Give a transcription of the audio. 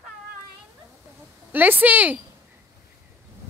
Lissy!